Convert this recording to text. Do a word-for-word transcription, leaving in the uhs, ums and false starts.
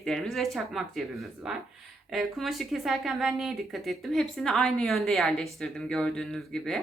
Ve çakmak cebimiz var. E, kumaşı keserken ben neye dikkat ettim? Hepsini aynı yönde yerleştirdim gördüğünüz gibi.